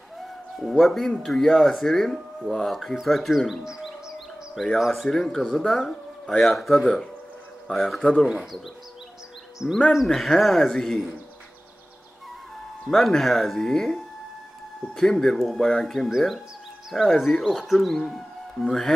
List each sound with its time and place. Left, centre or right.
0.6 s speech: centre
8.0 s speech: centre
8.3 s speech: centre
9.6 s speech: centre
9.9 s speech: centre
12.8 s speech: centre